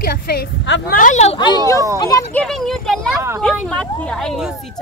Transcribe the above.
Your face. I've marked All of you. And I'm giving you the last one. This mark here, I'll use it.